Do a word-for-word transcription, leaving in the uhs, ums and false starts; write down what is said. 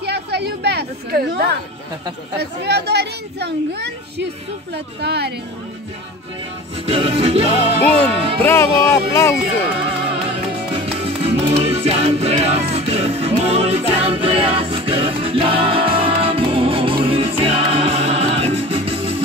Ea să iubească, nu? Da. Să-ți fie o dorință în gând și suflet tare în mână. Bun, bravo, aplauze! Mulți ani trăiască, mulți ani trăiască, la mulți ani!